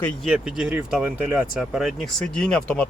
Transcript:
Є підігрів та вентиляція передніх сидінь, автоматична.